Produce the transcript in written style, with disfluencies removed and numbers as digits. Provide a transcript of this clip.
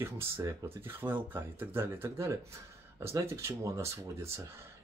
МСЭК, вот этих ВЛК и так далее, и так далее. А знаете, к чему она сводится?